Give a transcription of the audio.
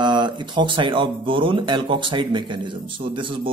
ethoxide of boron alkoxide mechanism. So this is